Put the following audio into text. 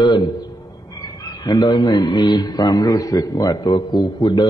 น โดยไม่มีความรู้สึกว่าตัวกูผู้เดิ